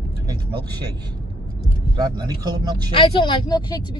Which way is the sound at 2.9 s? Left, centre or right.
Centre.